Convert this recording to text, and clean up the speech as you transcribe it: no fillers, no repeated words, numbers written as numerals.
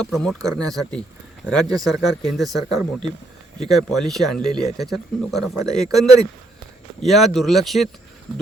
Promote करण्यासाठी राज्य सरकार, केंद्र सरकार मोठी जी काही पॉलिसी आणलेली आहे, त्याच्यातून लोकांना फायदा. एकंदरीत या दुर्लक्षित.